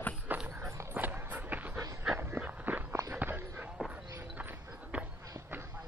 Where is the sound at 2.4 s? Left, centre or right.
Right.